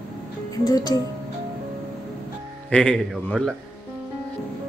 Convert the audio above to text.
എന്തുപറ്റി? ഏയ് ഒന്നുമില്ല.